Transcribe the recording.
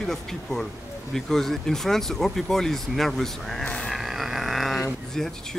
Of people, because in France all people is nervous. The attitude.